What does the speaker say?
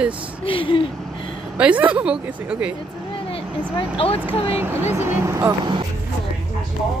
This. Why is it not focusing? Okay. It's a minute. It's right. Oh, it's coming. Elizabeth. Oh.